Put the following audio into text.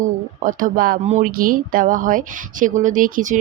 অথবা মুরগি দেওয়া হয়, সেগুলো দিয়ে খিচুড়ি।